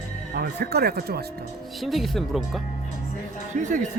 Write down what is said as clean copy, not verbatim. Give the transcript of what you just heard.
아, 색깔이 약간 좀 아쉽다. 흰색 있으면 물어볼까? 흰색 있으면.